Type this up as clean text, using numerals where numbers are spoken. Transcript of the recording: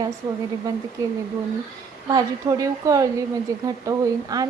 Gas वगैरे बंद केले दोन्ही. भाजी थोडी उकळली म्हणजे घट्ट होईल. आणि.